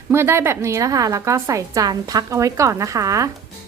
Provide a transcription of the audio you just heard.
เมื่อได้แบบนี้แล้วค่ะ แล้วก็ใส่จานพักเอาไว้ก่อนนะคะ